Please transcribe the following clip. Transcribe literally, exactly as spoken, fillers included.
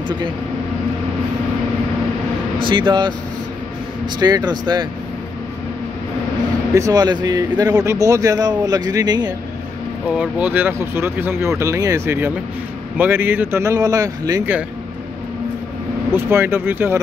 चुके हैं, सीधा स्ट्रेट रास्ता है। इस हवाले से इधर होटल बहुत ज़्यादा वो लग्जरी नहीं है और बहुत ज़्यादा खूबसूरत किस्म के होटल नहीं है इस एरिया में, मगर ये जो टनल वाला लिंक है उस point of view से हर।